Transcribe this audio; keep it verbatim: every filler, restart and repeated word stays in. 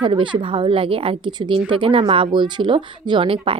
আরও বেশি ভালো লাগে। আর কিছুদিন থেকে না মা বলছিল যে অনেক।